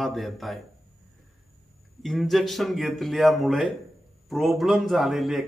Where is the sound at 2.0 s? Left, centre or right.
Centre.